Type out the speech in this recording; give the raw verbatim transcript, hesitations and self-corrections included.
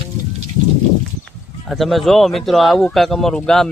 આ તમે જોવો મિત્રો, આવું કાંક અમારું ગામ.